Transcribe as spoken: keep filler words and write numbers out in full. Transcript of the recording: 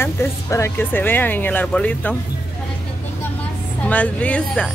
Antes para que se vean en el arbolito. Para que tenga más, más vista.